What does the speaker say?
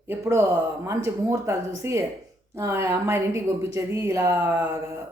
ఎప్పుడో మంచి ముహూర్తాలు చూసి అమ్మాయిని ఇంటికి పంపించేది ఇలా.